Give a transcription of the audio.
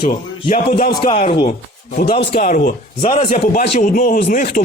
Я подав скаргу. Подав скаргу. Зараз я побачив одного з них, хто.